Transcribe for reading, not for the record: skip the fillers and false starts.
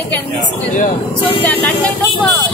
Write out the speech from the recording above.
Can skill. So that kind of.